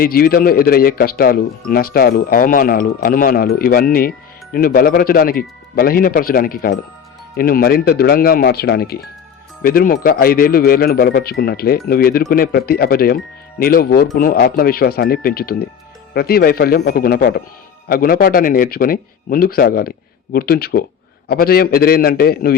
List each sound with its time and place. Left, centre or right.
0.0 s speech: left